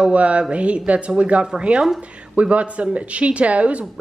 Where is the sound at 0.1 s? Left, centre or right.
Right.